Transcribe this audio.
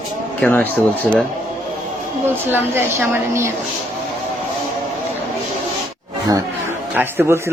কেন আসতে বলছিলে? বলছিলাম যে এসে আমারে নিয়ে যাও। হ্যাঁ, আসতে বলছিল।